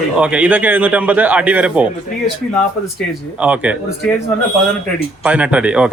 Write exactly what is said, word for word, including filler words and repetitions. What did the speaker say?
Okay, ഇതൊക്കെ എഴുന്നൂറ്റമ്പത് അടി വരെ പോകും. Three H P നാൽപ്പത് സ്റ്റേജ്. ഓക്കെ. ഒരു സ്റ്റേജ് പറഞ്ഞാൽ പതിനെട്ട് അടി. പതിനെട്ടടി, ഓക്കെ.